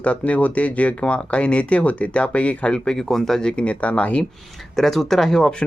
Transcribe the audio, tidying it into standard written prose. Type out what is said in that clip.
हुतात्मे होते जे किंवा काही नेते होते, त्यापैकी खालीलपैकी कोणता जे की नेता नाही? तर याचं उत्तर आहे ऑप्शन.